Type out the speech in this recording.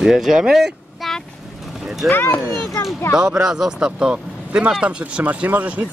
Jedziemy? Tak. Jedziemy. Dobra, zostaw to. Ty masz tam się trzymać, nie możesz nic.